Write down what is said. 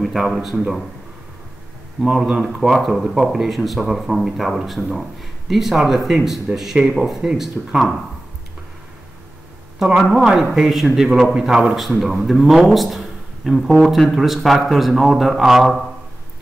Metabolic syndrome. More than a quarter of the population suffer from metabolic syndrome. These are the things, the shape of things to come. طبعا why patient develop metabolic syndrome? The most important risk factors in order are